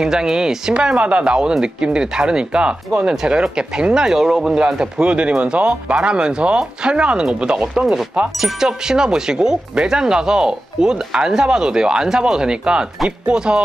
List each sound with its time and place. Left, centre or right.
0.0 s speech: centre
7.8 s speech: centre